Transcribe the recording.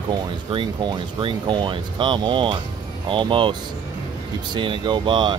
Coins, green coins, green coins. Come on. Almost. Keep seeing it go by.